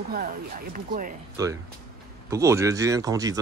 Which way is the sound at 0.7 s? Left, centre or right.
Right.